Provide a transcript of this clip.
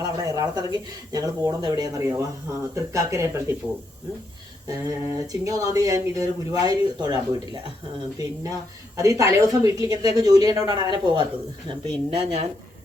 അവിടെ എറണാകുളത്തിറങ്ങി ഞങ്ങൾ പോകണത് എവിടെയാണെന്നറിയാമോ? തൃക്കാക്കര അമ്പലത്തിൽ പോകും. ചിങ്ങം 1-ാം തീയതി ഞാൻ ഇതുവരെ ഗുരുവായൂർ തൊഴാൻ പോയിട്ടില്ല. പിന്നെ അത് ഈ തലേദിവസം വീട്ടിലിങ്ങനത്തെയൊക്കെ ജോലി ചെയ്യേണ്ടതുകൊണ്ടാണ് അങ്ങനെ പോകാത്തത്. പിന്നെ ഞാൻ